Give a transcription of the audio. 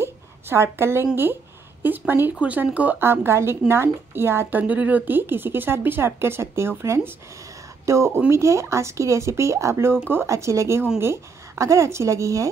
सर्व कर लेंगे। इस पनीर खुरसन को आप गार्लिक नान या तंदूरी रोटी किसी के साथ भी सर्व कर सकते हो फ्रेंड्स। तो उम्मीद है आज की रेसिपी आप लोगों को अच्छे लगे होंगे। अगर अच्छी लगी है।